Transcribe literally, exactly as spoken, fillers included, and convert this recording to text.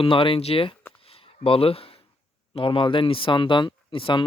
Narenciye balı normalde Nisan'dan Nisan'ın.